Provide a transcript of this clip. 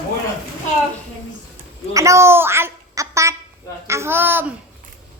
Ado, apat, ahom.